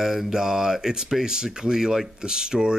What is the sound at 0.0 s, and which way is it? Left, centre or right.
Speech, centre.